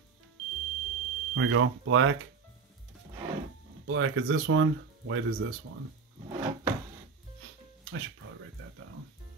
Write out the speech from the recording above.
There we go. Black. Black is this one. White is this one. I should probably write that down.